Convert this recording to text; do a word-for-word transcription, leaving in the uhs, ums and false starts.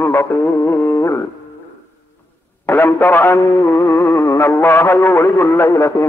بصير. ألم تر أن الله يولج الليل في